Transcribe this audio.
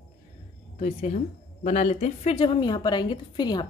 तो इसे हम बना लेते हैं। फिर जब हम यहाँ पर आएंगे तो फिर यहाँ।